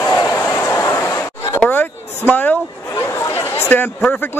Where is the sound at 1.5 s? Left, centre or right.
Centre.